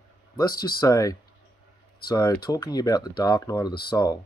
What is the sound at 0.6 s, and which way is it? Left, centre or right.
Speech, centre.